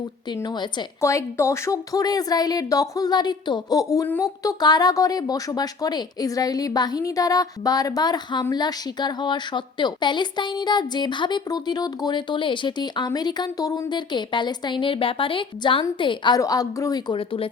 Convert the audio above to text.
উত্তীর্ণ হয়েছে। কয়েক দশক ধরে ইসরায়েলের দখলদারিত্ব ও উন্মুক্ত কারাগারে বসবাস করে ইসরায়েলি বাহিনী দ্বারা বারবার হামলার শিকার হওয়ার সত্ত্বেও প্যালেস্তাইনিরা যেভাবে প্রতিরোধ গড়ে তোলে, সেটি আমেরিকান তরুণদেরকে প্যালেস্তাইনের ব্যাপারে জানতে আরও আগ্রহী করে তুলেছে।